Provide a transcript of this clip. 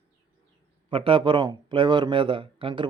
Pattapuram flyover మీద కంకర.